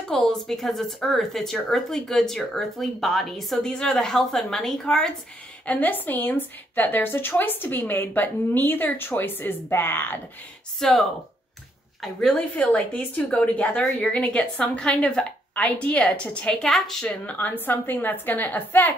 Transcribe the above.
Pentacles because it's earth. It's your earthly goods, your earthly body. So these are the health and money cards. And this means that there's a choice to be made, but neither choice is bad. So I really feel like these two go together. You're going to get some kind of idea to take action on something that's going to affect